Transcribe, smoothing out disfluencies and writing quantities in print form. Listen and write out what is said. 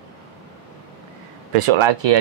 Besok lagi.